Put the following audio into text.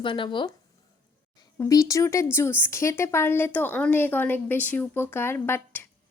বানাবো। বিটরুটের জুস খেতে পারলে তো অনেক অনেক বেশি উপকার, বাট।